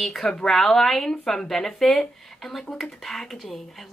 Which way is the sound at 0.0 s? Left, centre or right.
Centre.